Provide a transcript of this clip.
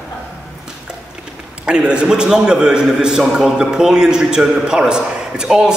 Anyway, there's a much longer version of this song called Napoleon's Return to Paris. It's all